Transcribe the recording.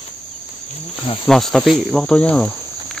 Mas, tapi waktunya loh.